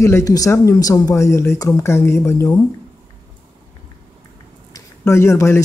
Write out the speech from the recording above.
គឺលេខទូរស័ព្ទខ្ញុំសូមវាយលេខក្រុមការងាររបស់ខ្ញុំដោយយើងវាយលេខ។